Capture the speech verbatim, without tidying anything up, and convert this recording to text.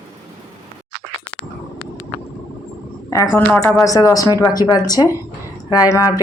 এখন নটা বাজতে দশ মিনিট বাকি বাজছে। রাইমা।